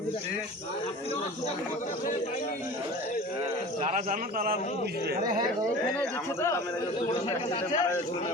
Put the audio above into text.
যারা জানো তারা বুঝবে। আমাদের গ্রামের।